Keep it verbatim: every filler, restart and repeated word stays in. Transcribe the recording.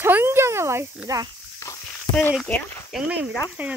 전경에 와 있습니다. 보여드릴게요. 영릉입니다.